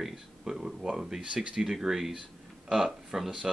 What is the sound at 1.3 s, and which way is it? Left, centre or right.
Speech, right.